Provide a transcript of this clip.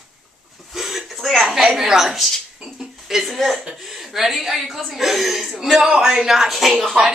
It's like a head rush, isn't it? Ready? Are you closing your eyes? No, I'm not getting off.